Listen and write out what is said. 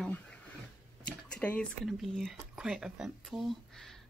Today is going to be quite eventful.